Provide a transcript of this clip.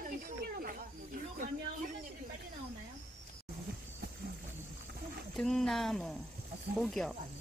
등나무, 복엽.